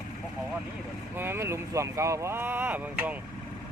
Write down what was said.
บ่เขาว่านี้เด้อ มันหลุมสวมเก่าพ่อบางช่วง